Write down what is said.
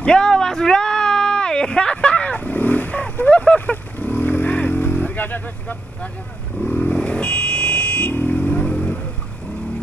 Yo, Mas Bray.